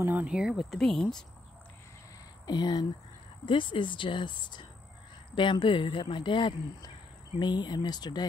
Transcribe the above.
On here with the beans, and this is just bamboo that my dad and me and Mr.